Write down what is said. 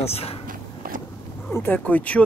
Такой четкий.